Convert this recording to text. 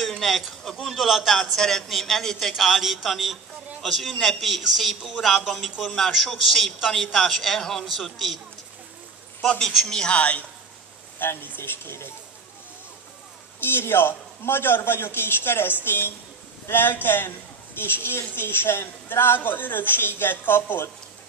A gondolatát szeretném elétek állítani az ünnepi szép órában, mikor már sok szép tanítás elhangzott itt. Babits Mihály, elnézést kérek. Írja, magyar vagyok és keresztény, lelkem és érzésem drága örökséget kapott.